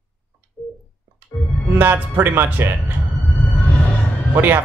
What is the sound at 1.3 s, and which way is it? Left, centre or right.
Speech, left.